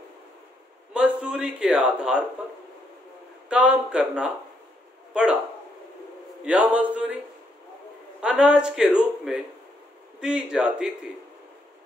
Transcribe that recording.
मजदूरी के आधार पर काम करना पड़ा। यह मजदूरी अनाज के रूप में दी जाती थी।